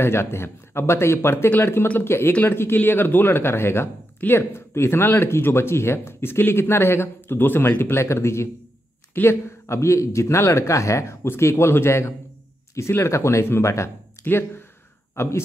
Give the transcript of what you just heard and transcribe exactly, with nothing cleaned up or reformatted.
रह जाते हैं। अब बताइए प्रत्येक लड़की मतलब क्या, एक लड़की के लिए अगर दो लड़का रहेगा, क्लियर, तो इतना लड़की जो बची है इसके लिए कितना रहेगा, तो दो से मल्टीप्लाई कर दीजिए, क्लियर। अब ये जितना लड़का है उसके इक्वल हो जाएगा, इसी लड़का को ना इसमें बांटा, क्लियर। अब इस।